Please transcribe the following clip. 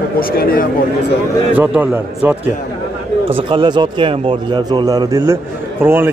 Qo'shgani ham bor go'zal. Zotdorlar, zotga. Qiziqqanlar zotga ham bor deylar, zo'rlari deydi. Qurbonlik.